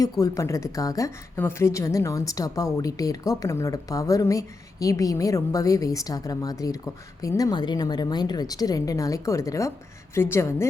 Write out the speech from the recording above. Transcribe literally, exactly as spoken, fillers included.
Cool பண்ணுறதுக்காக நம்ம fridge வந்து நான் ஸ்டாப்பாக ஓடிட்டே இருக்கும். அப்போ நம்மளோட பவருமே இபியுமே ரொம்பவே வேஸ்ட் ஆகிற மாதிரி இருக்கும். இப்போ இந்த மாதிரி நம்ம ரிமைண்டர் வச்சுட்டு ரெண்டு நாளைக்கு ஒரு தடவை ஃப்ரிட்ஜை வந்து.